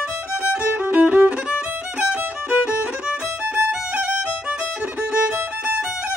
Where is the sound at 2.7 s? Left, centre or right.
Right.